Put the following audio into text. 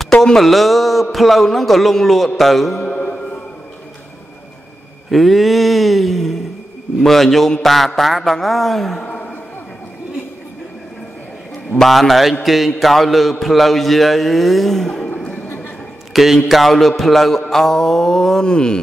ផ្ទុំមកលើផ្លូវហ្នឹងក៏លងលក់ទៅអីមើលញោមតាតាដឹងហើយបានឯងគេងកោយលើផ្លូវយាយគេងកោយលើផ្លូវអូន។